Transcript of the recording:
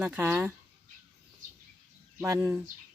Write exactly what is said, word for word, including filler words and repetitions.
นะคะ วัน